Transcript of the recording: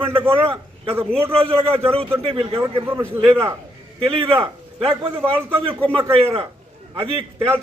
కూడా గత 3 రోజులుగా జరుగుతుంటే వీళ్ళకి ఎవరికి ఇన్ఫర్మేషన్ లేదా, తెలియదా, లేకపోతే వాళ్ళతో మీరు కుమ్మక్కయ్యారా? అది.